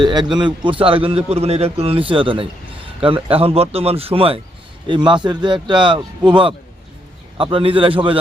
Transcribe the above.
একজনের করছে আরেকজন যে করবেন এটা কোনো নিশ্চয়তা নেই। কারণ এখন বর্তমান সময় এই মাছের যে একটা প্রভাব আপনারা নিজেরাই সবাই।